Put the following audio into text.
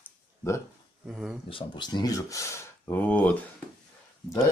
Да? Угу. Я сам просто не вижу. Вот. Да.